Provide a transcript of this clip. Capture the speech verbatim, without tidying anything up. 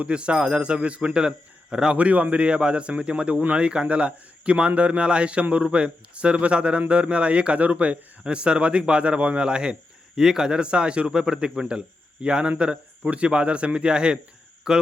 होती सहा हजार सव्वीस क्विंटल. राहुरी वांबोरी या बाजार समितीमध्ये उन्हाळी कांद्याला किमान दर मिळाला आहे शंभर रुपये, सर्वसाधारण दर मिळाला एक हजार रुपये आणि सर्वाधिक बाजारभाव मिळाला आहे एक हजार सहाशे रुपये प्रति क्विंटल. यानंतर पुढची बाजार समिती आहे. कळ.